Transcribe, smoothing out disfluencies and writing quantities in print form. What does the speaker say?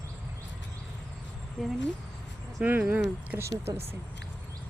ఏమండి? కృష్ణ తులసి.